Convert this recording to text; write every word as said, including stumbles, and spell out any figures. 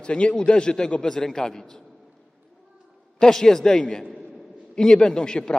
Nie uderzy tego bez rękawic. Też je zdejmie i nie będą się prać.